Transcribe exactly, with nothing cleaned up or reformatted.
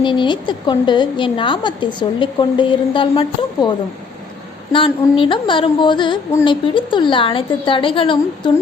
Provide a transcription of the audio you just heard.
என்னை நினைத்து கொண்டு என் நாமத்தை சொல்லிக்கொண்டு இருந்தால் மட்டும் போதும். நான் உன்னிடம் வரும்போது உன்னை பிடித்துள்ள அனைத்து தடைகளும் துன்ப.